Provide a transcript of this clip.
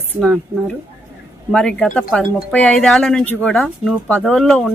అంటున్నారు. మరి గత 35 ఏళ్ల నుంచి కూడా నువ్వు పదవుల్లో.